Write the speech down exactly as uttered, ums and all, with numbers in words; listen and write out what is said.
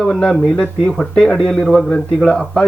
ಮೇಲೆತ್ತಿ ಹೊಟ್ಟೆ ಅಡಿಯಲ್ಲಿರುವ ಗ್ರಂಥಿಗಳ ಅಪಾಯ.